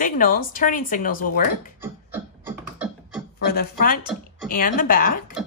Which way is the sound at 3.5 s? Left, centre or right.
Left.